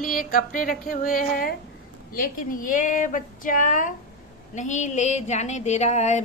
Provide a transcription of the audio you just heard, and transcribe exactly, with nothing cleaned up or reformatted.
लिए कपड़े रखे हुए हैं, लेकिन ये बच्चा नहीं ले जाने दे रहा है।